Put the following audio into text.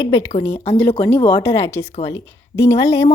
పెట్టుకొని అందులో కొన్ని వాటర్ యాడ్ చేసుకోవాలి. దీనివల్ల.